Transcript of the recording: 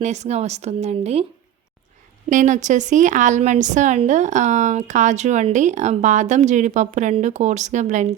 థిక్నెస్గా వస్తుందండి. నేను వచ్చేసి ఆల్మండ్స్ అండ్ కాజు అండి, బాదం జీడిపప్పు రెండు కోర్స్గా బ్లెండ్.